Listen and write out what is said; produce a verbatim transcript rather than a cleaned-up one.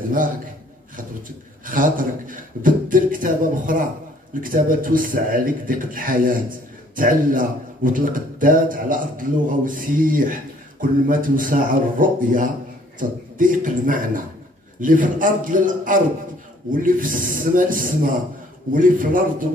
دماغك، خاطرك خاطرك، بدل كتابة أخرى. الكتابة توسع عليك ضيقة الحياة، تعلى وطلق الذات على أرض اللغة وسيح. كل ما توسع الرؤية تضيق المعنى. اللي في الأرض للأرض، واللي في السماء للسماء، واللي في الأرض.